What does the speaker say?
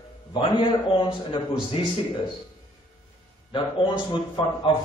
Wanneer ons in 'n posisie is dat ons moet van.